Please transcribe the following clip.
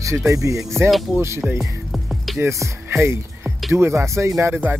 Should they be examples? Should they just, hey, do as I say, not as I